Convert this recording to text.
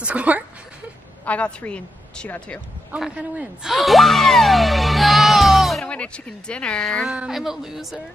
The score? I got 3 and she got 2. Oh, McKenna wins. No! I don't win a chicken dinner. I'm a loser.